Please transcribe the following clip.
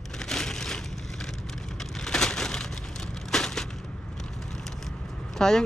Sayang.